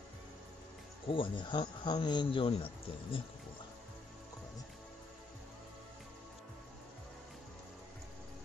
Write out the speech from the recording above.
ここがね、半円状になってるね、ここが。ここがね。